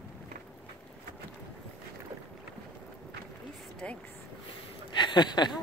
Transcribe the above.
He stinks.